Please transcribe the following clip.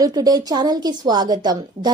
Today channel కి స్వాగతం.